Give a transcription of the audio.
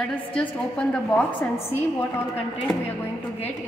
Let us just open the box and see what all content we are going to get.